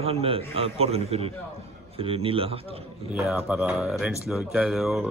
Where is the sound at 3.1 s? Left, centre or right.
Centre.